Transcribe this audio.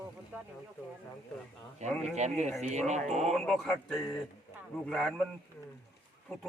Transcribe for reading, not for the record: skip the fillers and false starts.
แขนกับแขนฤาษีเนาะ สองตัวมันบ่คักใจ ลูกหลานมัน ผู้